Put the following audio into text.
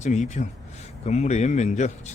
2평, 건물의 연면적.